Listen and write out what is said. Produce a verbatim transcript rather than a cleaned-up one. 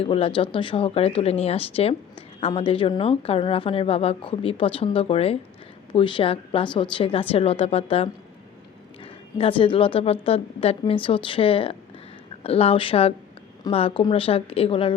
এগুলা যত্ন সহকারে তুলে নিয়ে আসছে আমাদের জন্য, কারণ রাফানের বাবা খুবই পছন্দ করে পুঁই শাক প্লাস হচ্ছে গাছের লতা পাতা। গাছের লতা পাতা that means হচ্ছে লাউ শাক বা কুমড়া শাক, এগুলার।